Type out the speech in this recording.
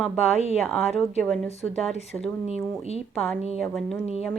ಬಾಯಿಯ ಆರೋಗ್ಯವನ್ನು ಸುಧಾರಿಸಲು ನೀವು ಈ ಪಾನೀಯವನ್ನು.